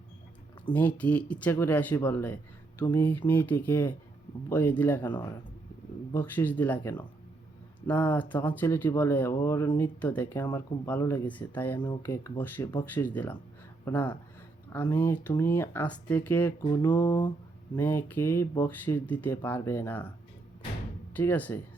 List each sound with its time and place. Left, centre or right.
0.6 s speech: centre
21.1 s speech: centre